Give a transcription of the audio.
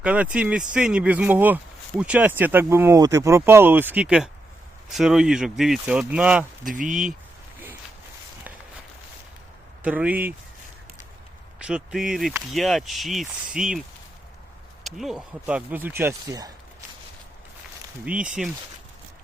А на цій місцині без мого участя, так би мовити, пропало ось скільки сироїжок. Дивіться, одна, дві, три, чотири, п'ять, шість, сім. Ну, отак, без участя. Вісім.